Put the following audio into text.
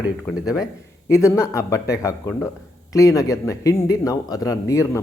ಇಟ್ಕೊಂಡಿದ್ದೇವೆ. ಇದನ್ನು ಆ ಬಟ್ಟೆಗೆ ಹಾಕ್ಕೊಂಡು ಕ್ಲೀನಾಗಿ ಅದನ್ನ ಹಿಂಡಿ ನಾವು ಅದರ ನೀರನ್ನ.